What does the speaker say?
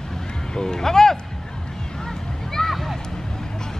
Oh. Bagus.